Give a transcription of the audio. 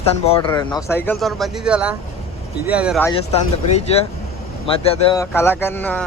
Rajasthan border. ನಾವು cycle ತೊಗೊಂಡು ಬಂದಿದ್ದೀವಲ್ಲ, ಇದೇ ಅದು ರಾಜಸ್ಥಾನದ ಬ್ರಿಡ್ಜ್. ಮತ್ತು ಅದು ಕಲಾಕನ್.